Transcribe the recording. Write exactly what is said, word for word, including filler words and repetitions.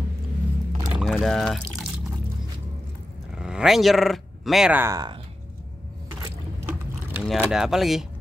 Ini ada Ranger merah. Ini ada apa lagi?